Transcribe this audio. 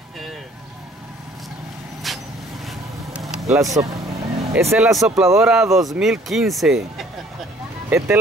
Esa es la sopladora 2015. Esta es